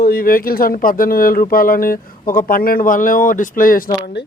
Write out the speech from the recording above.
ఈ వెహికల్స్ అన్ని 18,000 రూపాయలని ఒక 12 బండ్లేమో డిస్ప్లే చేసినామండి.